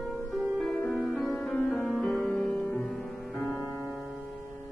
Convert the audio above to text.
(no speech)